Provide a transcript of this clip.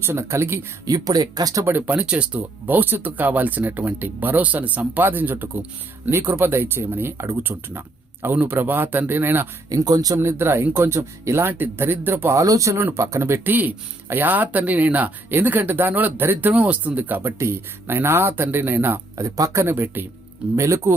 కలిగి ఇప్పుడే కష్టపడి పనిచేస్తూ భవిష్యత్తు కావాల్సినటువంటి భరోసాను సంపాదించుటకు నీ కృప దయచేయమని అడుగుచుంటున్నాం. అవును ప్రభా తండ్రి నైనా, ఇంకొంచెం నిద్ర, ఇంకొంచెం ఇలాంటి దరిద్రపు ఆలోచనలను పక్కన పెట్టి అయా తండ్రి నైనా, ఎందుకంటే దానివల్ల దరిద్రమే వస్తుంది కాబట్టి నైనా తండ్రి నైనా అది పక్కన పెట్టి మెలకు.